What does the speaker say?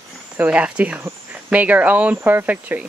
So we have to make our own perfect tree.